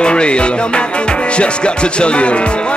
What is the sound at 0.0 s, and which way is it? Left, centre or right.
Music, left.